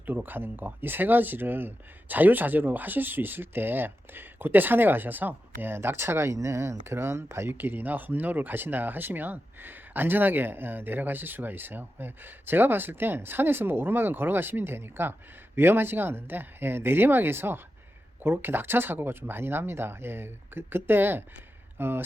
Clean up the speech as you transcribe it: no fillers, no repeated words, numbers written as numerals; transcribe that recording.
도록 하는 거, 이 세 가지를 자유자재로 하실 수 있을 때 그때 산에 가셔서 낙차가 있는 그런 바위길이나 험로를 가신다 하시면 안전하게 내려가실 수가 있어요. 제가 봤을 땐 산에서 뭐 오르막은 걸어가시면 되니까 위험하지가 않은데, 내리막에서 그렇게 낙차 사고가 좀 많이 납니다. 그때.